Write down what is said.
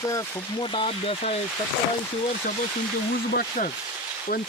खूप मोठा अभ्यास आहे. 70-80 वर्षापासून ते ऊस बघतात, पण.